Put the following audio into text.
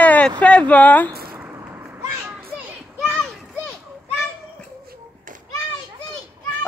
Favor.